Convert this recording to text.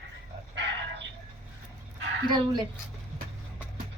কিটার বলে।